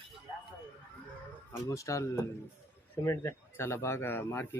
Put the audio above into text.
Almost all cement చాలా బాగా marking.